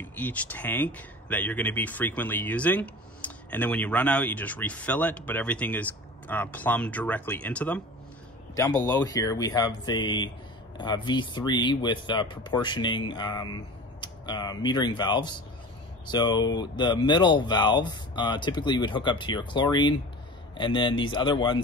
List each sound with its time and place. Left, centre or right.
0.0 s speech: centre